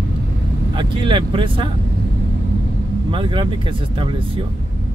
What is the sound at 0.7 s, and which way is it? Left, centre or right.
Speech, right.